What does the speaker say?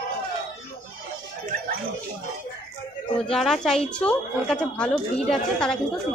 তো যারা চাইছো ওর কাছে ভালো ব্রিড আছে, তারা কিন্তু।